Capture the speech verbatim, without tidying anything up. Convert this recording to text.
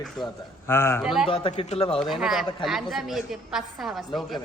किट्टू आता. हा. म्हणून तो आता किट्टूला भाव द्यायला, तो आता खाली आज मी येते पाच सहा वाजता. लवकर.